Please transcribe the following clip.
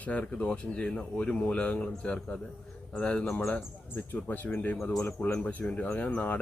കർഷകർക്ക് ദോഷം ചെയ്യുന്ന ഒരു മൂലകങ്ങളും ചേർക്കാതെ, അതായത് നമ്മുടെ വെച്ചൂർ പശുവിന്റെയും അതുപോലെ കുള്ളൻ പശുവിന്റെയും അങ്ങനെ നാടൻ.